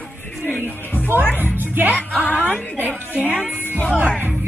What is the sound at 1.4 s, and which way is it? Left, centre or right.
Speech, right.